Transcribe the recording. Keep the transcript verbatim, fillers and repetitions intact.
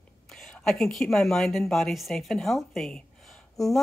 I can keep my mind and body safe and healthy. Love.